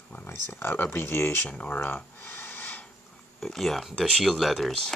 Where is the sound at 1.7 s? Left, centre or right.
Left.